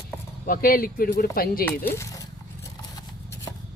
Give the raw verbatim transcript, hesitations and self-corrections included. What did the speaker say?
ఒకే liquid కూడా పనిచేయదు.